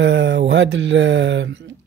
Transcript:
وهذا.